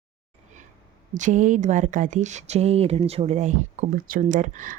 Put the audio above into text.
જય દ્વારકાધીશ, જય રણછોડરાય. ખૂબ જ સુંદર.